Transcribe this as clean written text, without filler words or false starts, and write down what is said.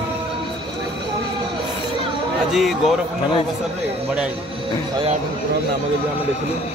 ଆଜି ଗୌର ପୂର୍ଣ୍ଣିମା ଅବସରରେ 108 ନାମଯଜ୍ଞ ଆମେ ଦେଖିଲୁ।